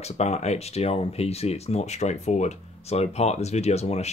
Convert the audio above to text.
About HDR on PC, it's not straightforward. So part of this video is I want to